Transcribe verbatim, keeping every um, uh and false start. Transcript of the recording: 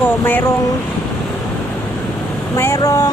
Mayroong mayroong.